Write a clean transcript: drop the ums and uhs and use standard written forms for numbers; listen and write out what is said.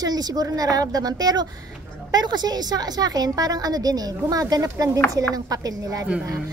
Siguro nararamdaman. Pero kasi sa akin, parang ano din eh, gumaganap lang din sila ng papel nila, di ba?